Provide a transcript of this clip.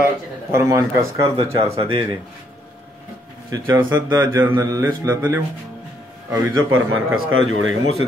فرمان کسکر د چارسدې دی چې چارسده جرنلسټ لتلی او زه فرمان کسکر جوړېږم. اوس.